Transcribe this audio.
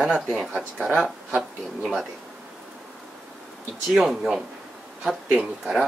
7.8から8.2まで。144、8.2から。